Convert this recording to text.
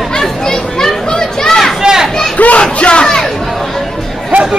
Go on, Jack! Help.